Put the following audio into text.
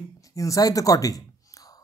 Inside the cottage.